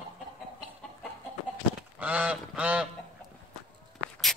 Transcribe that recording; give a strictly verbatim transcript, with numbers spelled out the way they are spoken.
(no speech)